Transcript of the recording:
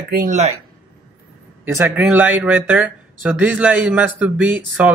Green light. It's a green light right there. So this light must be solid.